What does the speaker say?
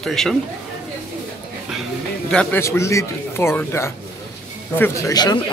Station. That place will lead for the fifth station.